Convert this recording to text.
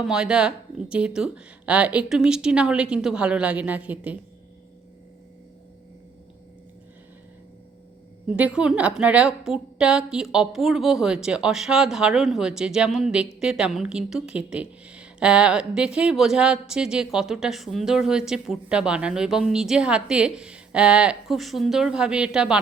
ময়দা যেহেতু একটু মিষ্টি না হলে কিন্তু ভালো লাগে না খেতে। দেখুন আপনারা, পুরটা কি অপূর্ব হয়েছে, অসাধারণ হয়েছে, যেমন দেখতে তেমন কিন্তু খেতে। দেখেই বোঝা যাচ্ছে যে কতটা সুন্দর হয়েছে পুরটা বানানো, এবং নিজে হাতে খুব সুন্দরভাবে এটা।